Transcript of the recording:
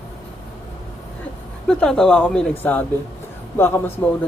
Natatawa ako, may nagsabi. Baka mas mauna.